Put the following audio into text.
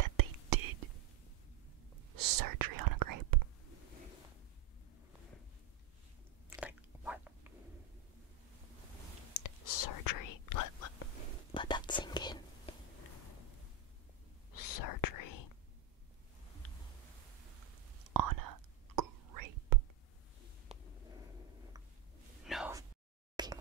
That they did surgery on a grape. Like, what? Surgery. Let that sink in. Surgery on a grape. No.